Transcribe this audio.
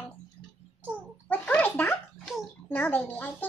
Pink. What color is that? Pink. No, baby. I think.